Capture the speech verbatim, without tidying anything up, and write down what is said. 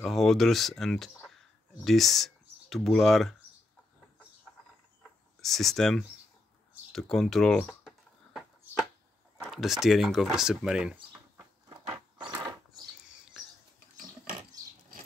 Holders and this tubular system to control the steering of the submarine.